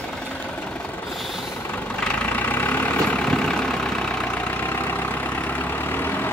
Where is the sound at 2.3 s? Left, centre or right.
Left.